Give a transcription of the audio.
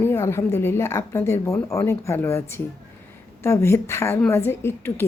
আলহামদুলিল্লাহ আপনাদের বোন অনেক ভালো আছি। তবে তার মাঝে একটু।